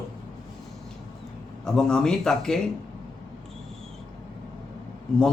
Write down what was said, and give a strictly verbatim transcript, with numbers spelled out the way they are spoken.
এবং আমি তাকে।